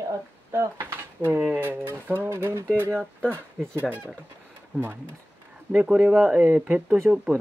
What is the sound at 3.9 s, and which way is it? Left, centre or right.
Speech, right.